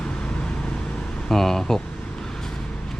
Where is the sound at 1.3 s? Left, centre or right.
Centre.